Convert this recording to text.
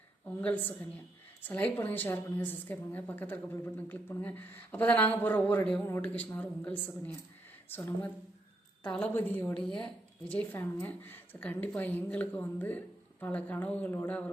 உங்கள் Sukanya. So like பண்ணுங்கள், share பண்ணுங்கள், சப்ஸ்கிரைப் பண்ணுங்கள், பக்கத்தில் இருக்க bell button click பண்ணுங்கள். அப்போ தான் நாங்கள் போடுற ஒவ்வொரு வீடியோவும் நோட்டிஃபிகேஷன் வரும். உங்கள் சுகன்யா. ஸோ நம்ம தளபதியோடைய விஜய் ஃபேனுங்க. ஸோ கண்டிப்பாக எங்களுக்கு வந்து பல கனவுகளோடு அவர்.